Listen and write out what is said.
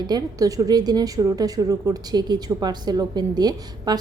তো ছুটির দিনের শুরুটা শুরু করছি কিছু পার্সেল ওপেন দিয়ে।